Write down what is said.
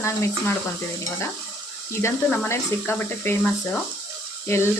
ಚೆನ್ನಾಗಿ ಮಿಕ್ಸ್ ಮಾಡ್ಕೊತಿದ್ದೀನಿ ಇವಾಗ. ಇದಂತೂ ನಮ್ಮನೇಲಿ ಸಿಕ್ಕಾಪಟ್ಟೆ ಫೇಮಸ್ಸು. ಎಲ್ಲರೂ.